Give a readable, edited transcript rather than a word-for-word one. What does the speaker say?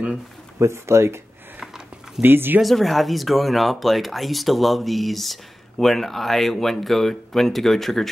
With like these, you guys ever have these growing up? Like, I used to love these when I went to go trick or